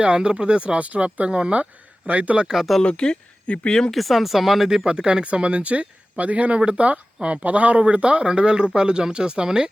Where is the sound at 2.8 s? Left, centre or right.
Centre.